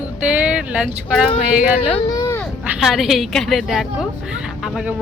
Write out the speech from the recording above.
Lunch করা হয়ে গেল। আর এইখানে দেখো আমাকে।